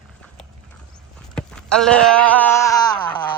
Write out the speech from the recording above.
અલ્યા.